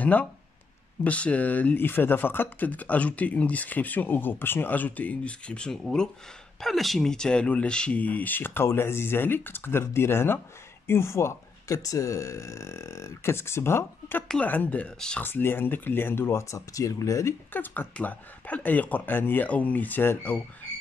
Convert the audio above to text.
هنا باش الإفادة فقط، ajouter une description au groupe. شنو ajouter une description au groupe؟ بحال شي مثال ولا شي قوله عزيزه عليك كتقدر ديرها هنا. Une fois كتكتبها كتطلع عند الشخص اللي عندك، اللي عنده الواتساب ديالك ولا هادي، كتبقى تطلع بحال إيه قرآنية او مثال او.